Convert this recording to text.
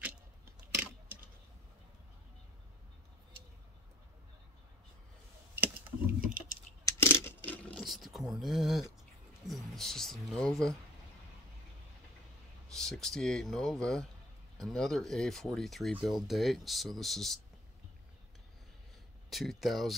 That's the Coronet. And this is the Nova. 68 Nova. Another A43 build date. So this is 2000.